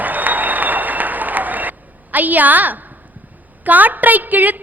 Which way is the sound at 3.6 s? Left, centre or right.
Right.